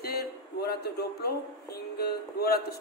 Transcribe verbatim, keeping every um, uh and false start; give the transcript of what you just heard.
dua ratus dua puluh hingga dua ratus.